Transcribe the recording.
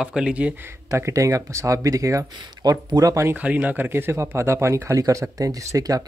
कर लीजिए ताकि टैंक आपका साफ भी दिखेगा। और पूरा पानी खाली ना करके सिर्फ आप आधा पानी खाली कर सकते हैं, जिससे कि आपके।